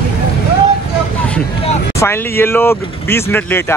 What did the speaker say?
Finally ये लोग 20 minute late.